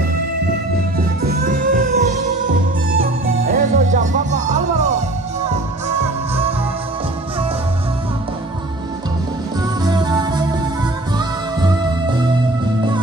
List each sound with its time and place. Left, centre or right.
0.9 s music: right
3.3 s music: right
3.5 s music: right
9.6 s music: centre